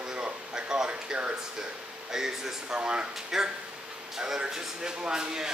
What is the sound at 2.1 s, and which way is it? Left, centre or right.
Speech, centre.